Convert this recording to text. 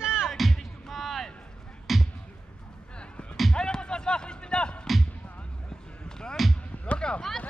Geh Richtung Mal. Keiner muss was machen, ich bin da. Locker.